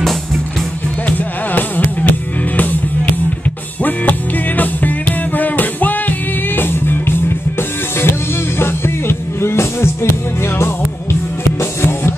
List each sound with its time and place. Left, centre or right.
1.0 s music: left
3.8 s music: left
8.0 s music: left